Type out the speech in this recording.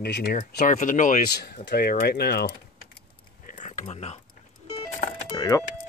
Ignition here. Sorry for the noise, I'll tell you right now. Come on now. There we go.